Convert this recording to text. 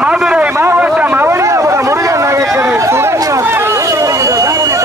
மதுரை மாவட்டம் அவனியாபுரம் முருகன் நகைக்கடை.